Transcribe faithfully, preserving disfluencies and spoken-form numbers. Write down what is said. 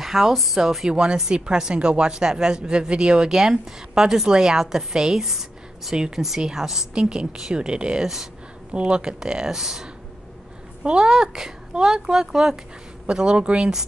House, so if you want to see Press and Go, watch that video again. But I'll just lay out the face so you can see how stinking cute it is. Look at this. Look, look, look, look. With a little green